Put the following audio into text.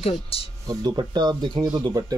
Good. और दुपट्टा आप देखेंगे तो दुपट्टे।